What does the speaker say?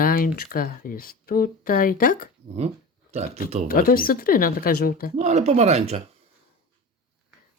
Pomarańczka jest tutaj, tak? Mhm. Tak, to A to jest cytryna taka żółta. No ale pomarańcza.